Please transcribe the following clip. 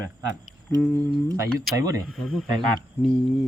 นั่น ใส่อยู่ใส่บ่นี่ ใส่ขาด นี่